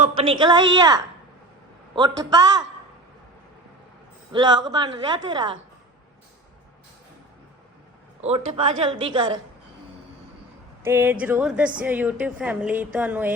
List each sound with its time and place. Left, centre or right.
0.0 s a woman's voice: centre
4.3 s a woman's voice: centre
8.2 s a man's voice: centre
10.8 s a woman's voice: centre